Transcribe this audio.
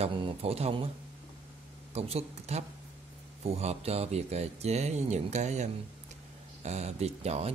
Dòng phổ thông á, công suất thấp, phù hợp cho việc chế những cái việc nhỏ.